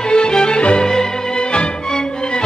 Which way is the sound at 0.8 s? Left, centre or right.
Centre.